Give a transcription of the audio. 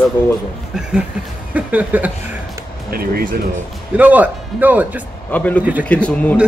Ever was one. Any reason or? You know what? No, just I've been looking for Kints all morning.